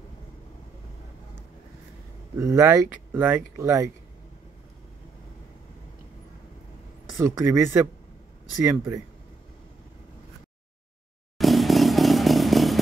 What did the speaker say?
Like, like, like. Suscribirse siempre.